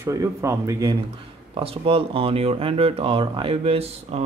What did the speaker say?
Show you from beginning. First of all, on your Android or iOS